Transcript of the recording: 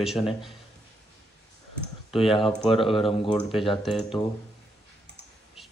है। तो यहाँ पर अगर हम गोल्ड पे जाते हैं तो।